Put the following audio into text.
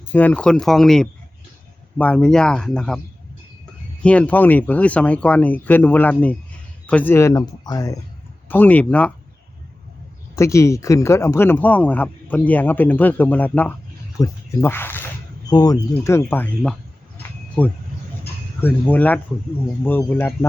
เฮือนคนพองหนีบ บ้านวิญญานะครับ เฮือนพองหนีบก็คือสมัยก่อนนี่เขื่อนอุบลรัตน์นี่เพิ่นสิเอิ้นไอ้พองหนีบเนาะ ตะกี้ขึ้นก็อำเภอน้ำพองนะครับเพิ่นแยกมาเป็นอำเภอเขื่อนอุบลรัตน์เนาะพุ่นเห็นบ่ พุ่นอยู่เทิงป้ายเห็นบ่ พุ่น เขื่อนอุบลรัตน์พุ่นอำเภออุบลรัตน์เนาะ